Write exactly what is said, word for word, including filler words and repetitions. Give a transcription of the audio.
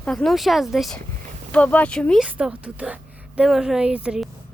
Так, ну, зараз десь побачу місто тут, де можна її зрізати.